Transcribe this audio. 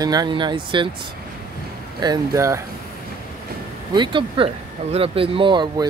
$99. And we compare a little bit more with